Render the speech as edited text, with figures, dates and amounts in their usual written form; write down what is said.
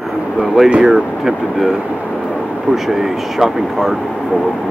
The lady here attempted to push a shopping cart full of